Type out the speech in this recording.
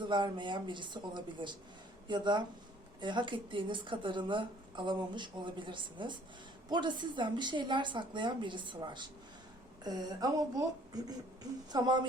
Vermeyen birisi olabilir. Ya da hak ettiğiniz kadarını alamamış olabilirsiniz. Burada sizden bir şeyler saklayan birisi var. Ama bu tamamen